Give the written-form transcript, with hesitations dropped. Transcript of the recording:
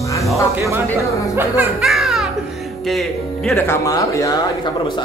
Oke, mantap. Tidur, langsung tidur. Oke, ini ada kamar ya, ini kamar besar.